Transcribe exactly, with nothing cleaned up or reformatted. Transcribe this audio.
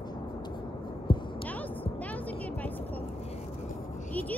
That was that was a good bicycle. You do.